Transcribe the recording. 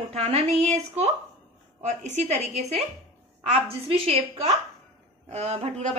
उठाना नहीं है इसको। और इसी तरीके से आप जिस भी शेप का भटूरा।